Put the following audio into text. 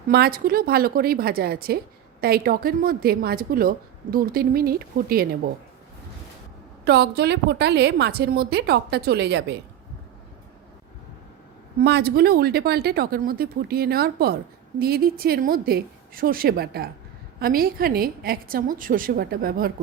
মাছগুলো ভালো করেই ভাজা আছে, তাই টকের মধ্যে মাছগুলো 2-3 মিনিট ফুটিয়ে নেব। টক জলে ফোটালে মাছের মধ্যে টকটা চলে যাবে। মাছগুলো উল্টে পাল্টে টকের মধ্যে ফুটিয়ে নেওয়ার পর দিয়ে দিচ্ছি এর মধ্যে সর্ষে বাটা। আমি এখানে 1 চামচ সর্ষে বাটা ব্যবহার।